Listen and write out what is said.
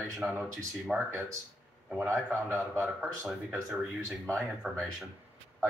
On OTC markets. And when I found out about it personally, because they were using my information, I